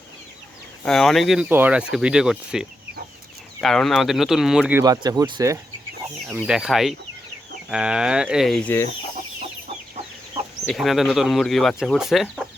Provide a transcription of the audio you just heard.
অনেকদিন পর আজকে ভিডিও করছি, কারণ আমাদের নতুন মুরগির বাচ্চা ফুটছে। আমি দেখাই, এই যে এখানে আমাদের নতুন মুরগির বাচ্চা ফুটছে।